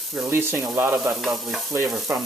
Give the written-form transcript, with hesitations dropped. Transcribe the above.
releasing a lot of that lovely flavor from